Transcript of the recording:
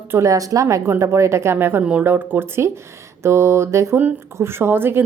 চলে আসলাম 1 ঘন্টা পরে এটাকে আমি এখন মোল্ড আউট করছি। তো দেখুন খুব সহজে কিন্তু।